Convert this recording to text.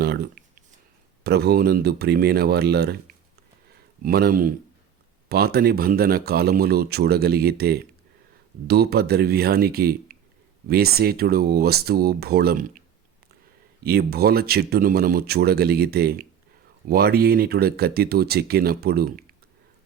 ప్రభువునందు ప్రియమైన వార్లారా, మనము పాత నిబంధన కాలములో చూడగలిగితే ధూపద్రవ్యానికి వేసేటుడు వస్తువు భోళం. ఈ భోల చెట్టును మనము చూడగలిగితే వాడి అయినటుడు కత్తితో చెక్కినప్పుడు.